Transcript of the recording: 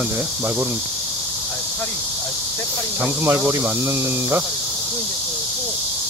말벌은 장수 말벌이 맞는가?